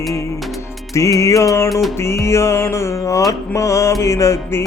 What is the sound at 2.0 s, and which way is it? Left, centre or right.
Music, left.